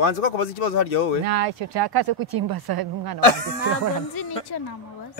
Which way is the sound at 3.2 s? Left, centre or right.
Left.